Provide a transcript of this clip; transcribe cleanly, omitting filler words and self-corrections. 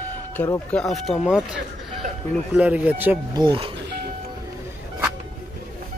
Korobka avtomat, lyuklarigacha bor.